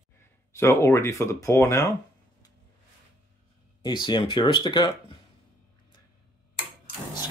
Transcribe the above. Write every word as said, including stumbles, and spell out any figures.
So all ready for the pour now. E C M Puristika.